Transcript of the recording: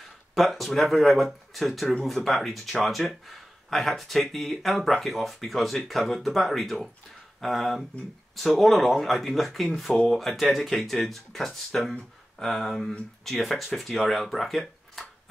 But whenever I went to remove the battery to charge it, I had to take the L bracket off because it covered the battery door. So all along I've been looking for a dedicated custom GFX50R L bracket.